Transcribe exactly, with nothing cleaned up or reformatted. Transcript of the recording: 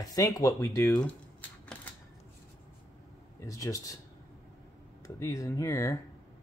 I think what we do is just put these in here.